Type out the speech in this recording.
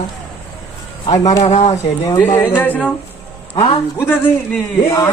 అది మరి ఏం చేసినావు? ఆ? కుదరది నీ.